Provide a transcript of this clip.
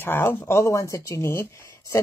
Tile, all the ones that you need. So